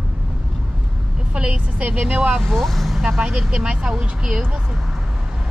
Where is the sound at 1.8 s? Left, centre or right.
Right.